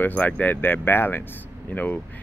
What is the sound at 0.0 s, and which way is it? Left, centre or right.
Speech, left.